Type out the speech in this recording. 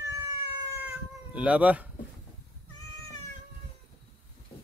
Là-bas.